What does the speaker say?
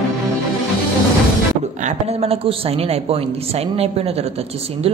ఇప్పుడు యాప్ అనేది మనకు సైన్ ఇన్ అయిపోయింది. సైన్ ఇన్ అయిపోయిన తర్వాత వచ్చేసి ఇందులో